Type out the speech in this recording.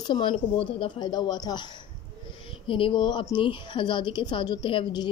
मुसलमानों को बहुत ज़्यादा फ़ायदा हुआ था, यानी वो अपनी आज़ादी के साथ जो है।